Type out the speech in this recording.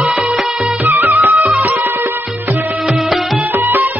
(no speech)